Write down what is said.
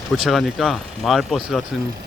도착하니까 마을버스 같은